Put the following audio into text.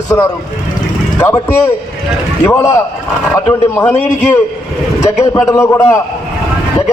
కాబట్టి ఇవాళ అటువంటి మహనీయుడికి జగ్గయ్యపేటలో కూడా.